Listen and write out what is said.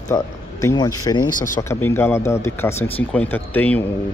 Tem uma diferença, só que a bengala da DK 150 tem o